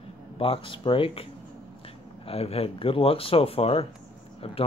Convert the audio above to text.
Box break. I've had good luck so far. I've done